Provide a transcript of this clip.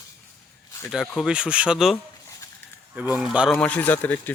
এটা খুবই সুস্বাদু এবং 12 মাসি জাতের একটি।